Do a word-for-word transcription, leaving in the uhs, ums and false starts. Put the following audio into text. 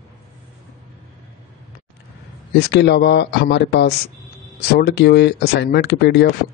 इसके अलावा हमारे पास सोल्ड किए हुए असाइनमेंट की P D F.